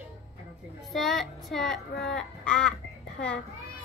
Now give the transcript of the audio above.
S T R A P.